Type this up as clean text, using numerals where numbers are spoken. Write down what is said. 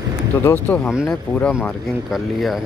तो दोस्तों हमने पूरा मार्किंग कर लिया है।